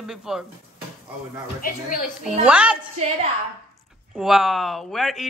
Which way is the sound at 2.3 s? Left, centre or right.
Centre.